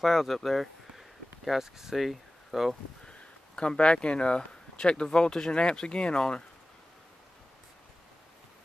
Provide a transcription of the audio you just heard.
Clouds up there, you guys can see. So come back and check the voltage and amps again on it.